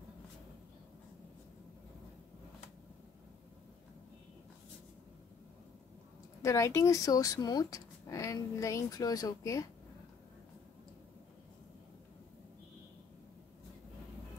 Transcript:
The writing is so smooth and the ink flow is okay.